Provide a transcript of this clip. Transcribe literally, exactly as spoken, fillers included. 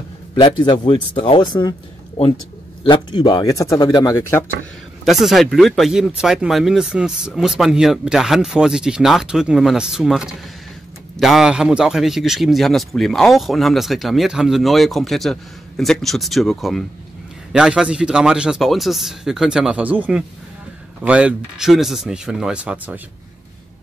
Bleibt dieser Wulst draußen und lappt über. Jetzt hat's aber wieder mal geklappt. Das ist halt blöd, bei jedem zweiten Mal mindestens muss man hier mit der Hand vorsichtig nachdrücken, wenn man das zumacht. Da haben uns auch welche geschrieben, sie haben das Problem auch und haben das reklamiert, haben sie eine neue komplette Insektenschutztür bekommen. Ja, ich weiß nicht, wie dramatisch das bei uns ist. Wir können es ja mal versuchen, weil schön ist es nicht für ein neues Fahrzeug.